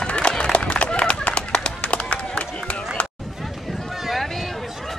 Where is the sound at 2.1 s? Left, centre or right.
Left.